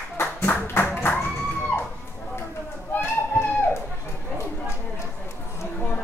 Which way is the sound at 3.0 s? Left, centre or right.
Left.